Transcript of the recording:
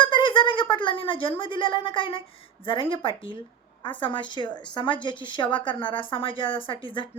तरी जरांगे पाटलांनी ना जन्म दिलेला ना काही नाही. जरांगे पाटील हा समाजाची सेवा करणारा, समाजासाठी झटणारा.